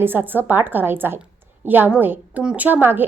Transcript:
चालिसाचं पाठ करायचं आहे. यामुळे तुमच्या मागे.